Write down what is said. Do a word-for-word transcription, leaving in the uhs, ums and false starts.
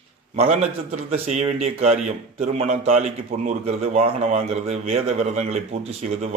மக நட்சத்திரத்தை செய்ய வேண்டிய காரியம் திருமணம், தாலிக்கு பொண்ணு இருக்கிறது, வாகனம் வாங்குறது, வேத விரதங்களை பூர்த்தி செய்வது.